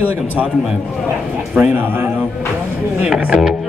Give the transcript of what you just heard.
Feel like I'm talking my brain out, I don't know. Anyways.